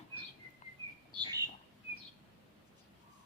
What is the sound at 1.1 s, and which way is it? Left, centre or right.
Bird, centre.